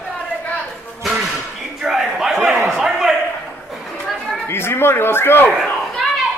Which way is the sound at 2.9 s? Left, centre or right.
Centre.